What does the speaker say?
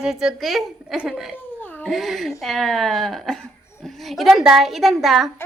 Chalk. ഇതെന്താ? ഇതെന്താ?